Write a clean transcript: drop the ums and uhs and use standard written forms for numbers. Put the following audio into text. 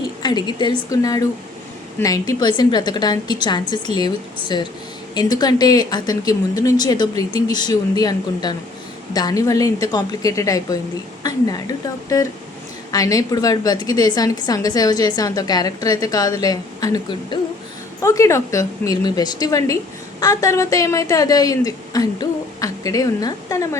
అడిగి తెలుసుకున్నాడు. 90% బ్రతకడానికి ఛాన్సెస్ లేవు సార్. ఎందుకంటే అతనికి ముందు నుంచి ఏదో బ్రీతింగ్ ఇష్యూ ఉంది అనుకుంటాను. దానివల్ల ఇంత కాంప్లికేటెడ్ అయిపోయింది అన్నాడు డాక్టర్. అయినా ఇప్పుడు వాడు బతికి దేశానికి సంఘసేవ చేసే అంత క్యారెక్టర్ అయితే కాదులే అనుకుంటూ, ఓకే డాక్టర్, మీరు మీ బెస్ట్ ఇవ్వండి, ఆ తర్వాత ఏమైతే అదే అయ్యింది అంటూ అక్కడే ఉన్న తన